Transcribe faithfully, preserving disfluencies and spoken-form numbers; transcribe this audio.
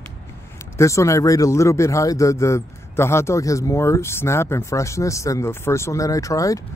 This one I rate a little bit high. The, the, the hot dog has more snap and freshness than the first one that I tried.